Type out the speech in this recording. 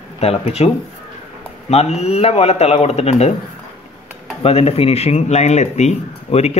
തിളപ്പിച്ചു, നല്ല പോലെ തിള കൊടുത്തിട്ടുണ്ട്. അപ്പോൾ അതിന്റെ ഫിനിഷിങ് ലൈനിലെത്തി. ഒരിക്കൽ.